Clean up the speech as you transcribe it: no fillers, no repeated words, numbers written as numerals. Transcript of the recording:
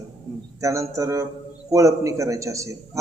त्यानंतर कोळपणी करायची असेल.